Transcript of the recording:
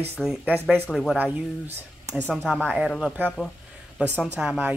That's basically what I use. And sometimes I add a little pepper, but sometimes I